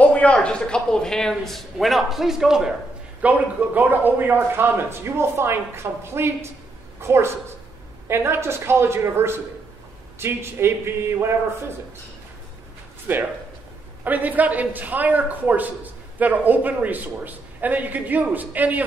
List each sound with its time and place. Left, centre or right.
0.0 s a man's voice: centre
3.2 s a man's voice: right
13.1 s a man's voice: right